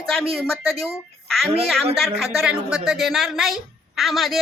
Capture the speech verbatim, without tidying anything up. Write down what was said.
आम्ही मत देऊ. आम्ही आमदार खासदारांना मत देणार नाही. आम्हाला.